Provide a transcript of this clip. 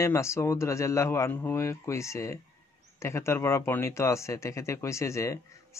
মাছউদ ৰাজিয়াল্লাহু আনহুৱে কৈছে, তেখেতৰ পৰা বৰ্ণিত আছে, তেখেতে কৈছে যে।